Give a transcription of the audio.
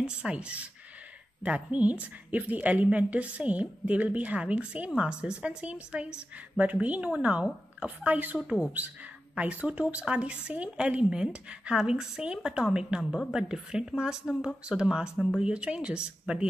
Size. That means if the element is same, they will be having same masses and same size. But we know now of isotopes. Isotopes are the same element having same atomic number but different mass number. So the mass number here changes, but the